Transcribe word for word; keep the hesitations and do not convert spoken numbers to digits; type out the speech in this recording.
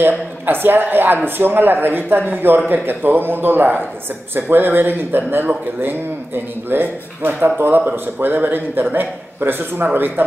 Hacía alusión a la revista New Yorker, que todo el mundo la, se, se puede ver en internet, los que leen en inglés, no está toda, pero se puede ver en internet, pero eso es una revista.